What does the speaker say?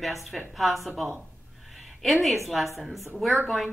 Best fit possible. In these lessons, we're going